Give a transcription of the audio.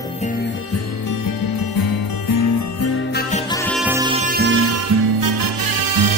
(no speech)